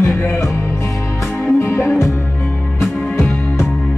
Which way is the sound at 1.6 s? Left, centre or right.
Left.